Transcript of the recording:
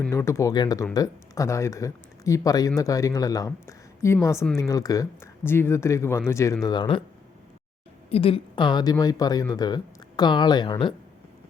മുന്നോട്ട് പോകേണ്ടതുണ്ട്. അതായത് ഈ പറയുന്ന കാര്യങ്ങളെല്ലാം ഈ മാസം നിങ്ങൾക്ക് ജീവിതത്തിലേക്ക് വന്നു ചേരുന്നതാണ്. ഇതിൽ ആദ്യമായി പറയുന്നത് കാളയാണ്.